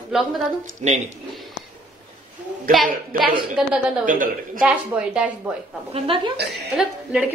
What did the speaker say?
Blog में बता दूं? नहीं नहीं, गंदा गंदा, गंदा लड़का। Dash boy, dash boy. गंदा क्या? मतलब लड़के।